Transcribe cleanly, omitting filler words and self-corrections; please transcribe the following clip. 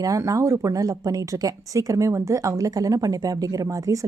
நான் ஒரு பொண்ணை லவ் பண்ணிட்டு இருக்கேன், சீக்கிரமே வந்து அவங்கள கல்யாணம் பண்ணிப்பேன் அப்படிங்கிற மாதிரி.